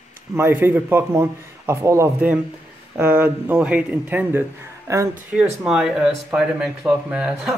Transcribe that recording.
My favorite Pokemon of all of them. No hate intended. And here's my Spider-Man Clockman. I love